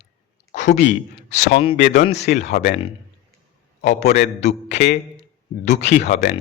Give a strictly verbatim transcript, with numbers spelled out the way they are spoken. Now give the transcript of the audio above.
খুবই সংবেদনশীল হবেন, অপরের দুঃখে দুঃখী হবেন।